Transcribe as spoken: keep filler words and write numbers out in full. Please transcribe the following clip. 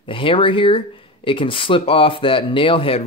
the hammer here, it can slip off that nail head.